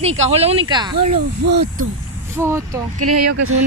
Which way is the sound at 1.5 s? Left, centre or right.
Right.